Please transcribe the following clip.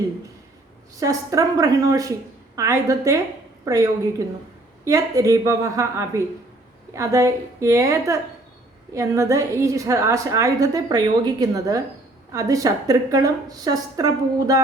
ശസ്ത്രം പ്രഹിണോഷി, ആയുധത്തെ പ്രയോഗിക്കുന്നു. യത് രിപവഃ അപി, അത് ഏത് എന്നത് ഈ ആയുധത്തെ പ്രയോഗിക്കുന്നത് അത് ശത്രുക്കളും ശസ്ത്രപൂത.